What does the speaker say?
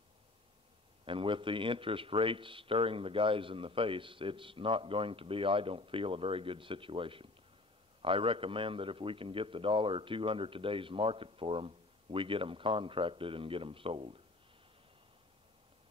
And with the interest rates staring the guys in the face, it's not going to be, I don't feel, a very good situation. I recommend that if we can get the dollar or two under today's market for them, we get them contracted and get them sold.